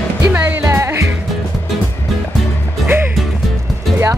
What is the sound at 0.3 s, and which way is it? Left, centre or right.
Music, right.